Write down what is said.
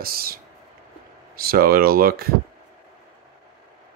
So it'll look.